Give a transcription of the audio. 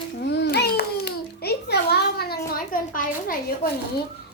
ไม่ เฮ้ยแต่ว่ามันยังน้อยเกินไปต้องใส่เยอะกว่านี้